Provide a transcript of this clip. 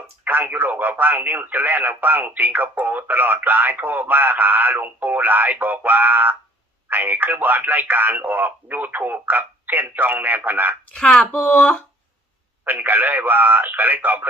ทางยุโรปก็ฟัง นิวซีแลนด์ก็ฟัง สิงคโปร์ตลอดหลาย โทรมาหาหลวงปู่หลาย บอกว่า ให้คือบ่อัดรายการออกยูทูบกับเซียนส่องแน่พะนะ ค่ะปู่ เพิ่นก็เลยว่า ก็เลยตอบเพิ